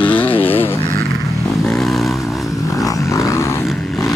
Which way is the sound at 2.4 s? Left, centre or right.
Left.